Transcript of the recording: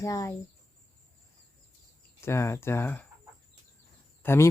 ชาย จ้าจ้า ถ้ามี